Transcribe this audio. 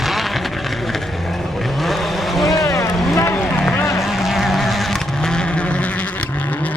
Oh, nice.